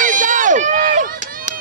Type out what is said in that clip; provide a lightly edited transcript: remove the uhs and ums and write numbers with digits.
Go!